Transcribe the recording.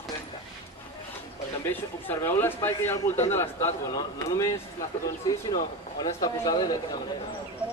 També observeu l'espai que hi ha al voltant de l'estàtua, no? No només l'estàtua en si, sinó on està posada i de quina manera.